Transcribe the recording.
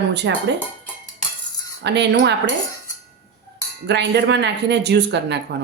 છે આપણે અને એનું આપણે ગ્રાઇન્ડરમાં નાખીને જ્યુસ કરી નાખવાનો.